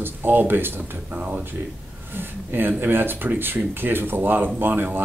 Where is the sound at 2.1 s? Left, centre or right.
Right.